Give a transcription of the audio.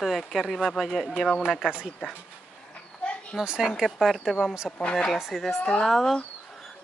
De aquí arriba lleva una casita. No sé en qué parte vamos a ponerla, así de este lado.